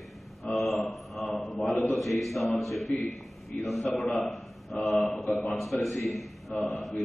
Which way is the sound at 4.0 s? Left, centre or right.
Left.